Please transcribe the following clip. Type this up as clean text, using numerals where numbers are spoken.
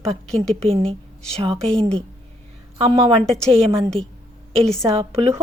పక్కింటి పిన్ని షాక్ అయింది. అమ్మ వంట చేయమంది. ఎలిసా పులిహోర.